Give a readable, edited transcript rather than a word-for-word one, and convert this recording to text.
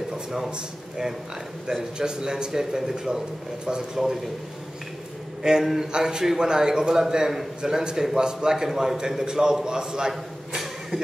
Of Nantes, and there is just the landscape and the cloud, and it was a cloudy day. And actually, when I overlapped them, the landscape was black and white, and the cloud was like,